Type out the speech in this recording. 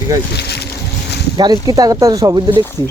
গাড়ির কি তা কথা সবই তো দেখছি।